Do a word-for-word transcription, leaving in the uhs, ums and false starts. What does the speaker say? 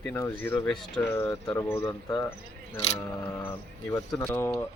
ನಾವು zero waste ತರಬಹುದು ಅಂತ ಆ, ಇವತ್ತು ನಾವು.